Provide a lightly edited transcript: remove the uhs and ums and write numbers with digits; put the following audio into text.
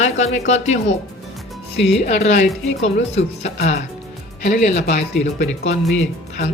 ก้อนเมฆก้อนที่ 6 สีอะไรที่ความรู้สึกสะอาด ให้นักเรียนระบายสีลงไปในก้อนเมฆทั้ง